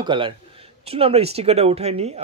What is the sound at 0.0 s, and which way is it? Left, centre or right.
Speech, centre.